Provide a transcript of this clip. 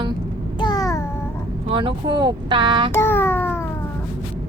ฮอนกฮูกตา